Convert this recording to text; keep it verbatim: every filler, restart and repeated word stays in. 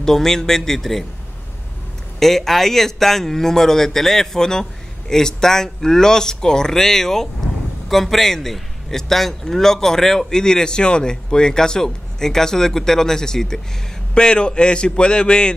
dos mil veintitrés. Eh, ahí están números de teléfono, están los correos, comprende, están los correos y direcciones, pues en caso, en caso de que usted lo necesite. Pero eh, si puede ver.